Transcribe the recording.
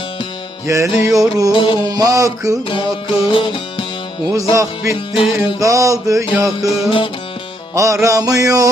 Geliyorum akın akın, uzak bitti kaldı yakın. Aramıyor.